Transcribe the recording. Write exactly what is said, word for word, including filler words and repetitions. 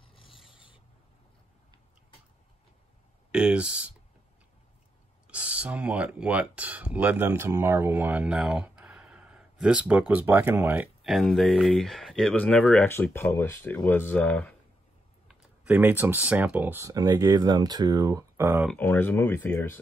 Is somewhat what led them to MarvelWand. Now, this book was black and white, and they it was never actually published. It was, uh, they made some samples, and they gave them to um, owners of movie theaters.